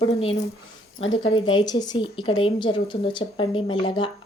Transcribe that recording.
నేను అందుకని దయచేసి ఇక్కడ ఏం జరుగుతుందో చెప్పండి మెల్లగా.